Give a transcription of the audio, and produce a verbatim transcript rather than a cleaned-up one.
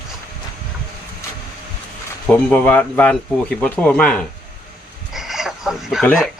ผมบ่ว่าวานปูสิบ่โทรมา ก็เลย